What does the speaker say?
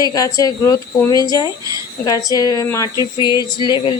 গাছের গ্রোথ কমে যায়, গাছের মাটির পিএইচ লেভেল।